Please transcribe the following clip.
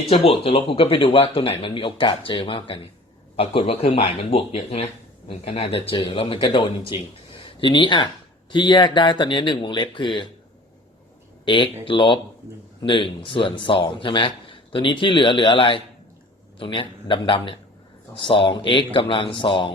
จะบวกจะลบคุณก็ไปดูว่าตัวไหนมันมีโอกาสเจอมากกัน ปรากฏว่าเครื่องหมายมันบวกเยอะใช่ไหมมันก็น่าจะเจอแล้วมันก็โดนจริง ๆ ทีนี้อ่ะที่แยกได้ตอนนี้หนึ่งวงเล็บคือ x ลบ1ส่วน2ใช่ไหมตัวนี้ที่เหลือเหลืออะไร ตรงเนี้ยดำๆเนี่ย 2x กำลัง2